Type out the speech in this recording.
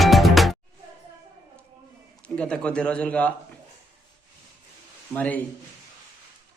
గత కొద్ది రోజులుగా మరి.